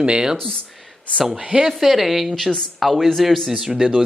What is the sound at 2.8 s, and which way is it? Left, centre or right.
Speech, centre.